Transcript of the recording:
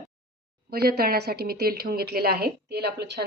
भज्या तळण्यासाठी मी तेल ठेवून घेतलेलं आहे. तेल आपलं छान.